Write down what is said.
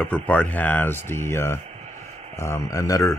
Upper part has the another